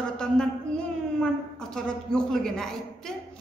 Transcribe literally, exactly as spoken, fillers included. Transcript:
Saratondan umuman asorat yo'qligini aytdi.